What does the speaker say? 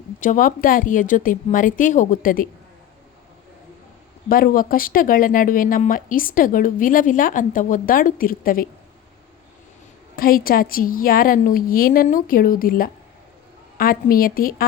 ಜವಾಬ್ದಾರಿಯ ಜೊತೆ ಮರೆತೇ ಹೋಗುತ್ತದೆ. ಬರುವ ಕಷ್ಟಗಳ ನಡುವೆ ನಮ್ಮ ಇಷ್ಟಗಳು ವಿಲವಿಲ ಅಂತ ಒದ್ದಾಡುತ್ತಿರುತ್ತವೆ. ಕೈಚಾಚಿ ಯಾರನ್ನೂ ಏನನ್ನೂ ಕೇಳುವುದಿಲ್ಲ. ಆತ್ಮೀಯತೆ.